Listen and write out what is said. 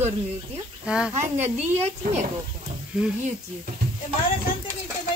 ગરમી હતી. હા. હા, દી હતી ને ગોકો ગયું. મારે શાંતિ.